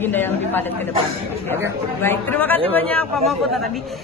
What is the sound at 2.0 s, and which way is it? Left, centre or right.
A man's voice, centre.